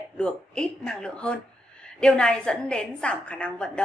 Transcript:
Được ít năng lượng hơn. Điều này dẫn đến giảm khả năng vận động.